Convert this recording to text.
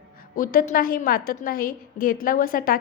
उतत नाही मातत नाही, घेतला वसा.